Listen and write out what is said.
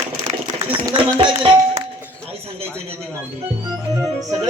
किती सुंदर म्हणताय की नाही? काय सांगायचं माहिती का माऊली? सगळे.